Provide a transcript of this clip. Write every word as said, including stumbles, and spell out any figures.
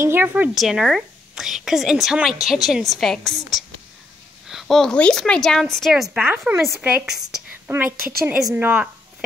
Here for dinner, because until my kitchen's fixed. Well, at least my downstairs bathroom is fixed, but my kitchen is not.